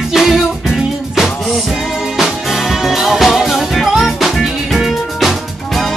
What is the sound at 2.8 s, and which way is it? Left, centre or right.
Music, centre.